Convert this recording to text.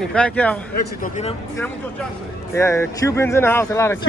Pacquiao. Éxito, tiene muchos chances. Yeah, Cubans in the house, a lot of